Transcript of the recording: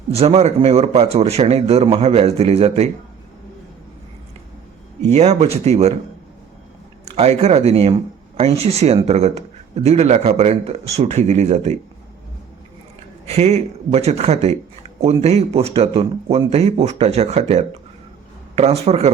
जमा रकमेवर 5 वर्षांनी दरमहा व्याज दिले जाते. या बचतीवर आयकर अधिनियम 80C अंतर्गत 1.5 लाखापर्यंत सूटही दिली जाते. हे बचत खाते कोणत्याही पोस्टातून कोणत्याही पोस्टाच्या खात्यात ट्रान्सफर.